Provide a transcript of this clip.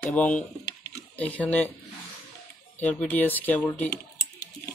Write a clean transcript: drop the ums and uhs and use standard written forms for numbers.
এবং এখানে এলপিডিএস কেবলটি।